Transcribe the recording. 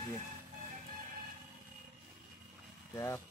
Keha